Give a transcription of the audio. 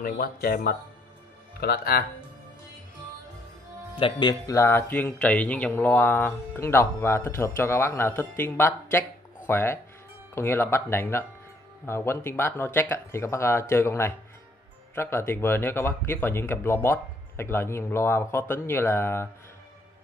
Này quá chè mạch class A, đặc biệt là chuyên trị những dòng loa cứng đầu và thích hợp cho các bác nào thích tiếng bass chắc khỏe, có nghĩa là bass nặng đó, quánh tiếng bass nó chắc thì các bác chơi con này rất là tuyệt vời. Nếu các bác ghép vào những cặp loa Bose hoặc là những dòng loa khó tính như là.